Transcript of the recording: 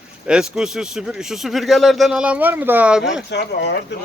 Eski usul süpürge. Şu süpürgelerden alan var mı daha abi? Tabii tabii vardır.